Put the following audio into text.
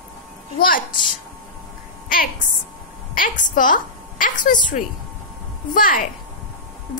Watch. X. X for Xmas tree. Y.